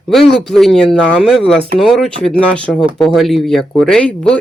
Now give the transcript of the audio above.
Вилуплені нами власноруч від нашого поголів'я курей в